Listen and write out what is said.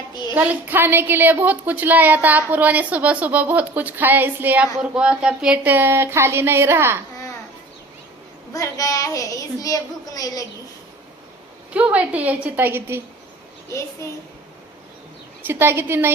कल खाने के लिए बहुत कुछ लाया था अपूर्वा ने। सुबह सुबह बहुत कुछ खाया, इसलिए अपूर्वा का पेट खाली नहीं रहा। हाँ, भर गया है, इसलिए भूख नहीं लगी। क्यों बैठी है चिता गीती? ऐसे ही। चिता गीती नहीं।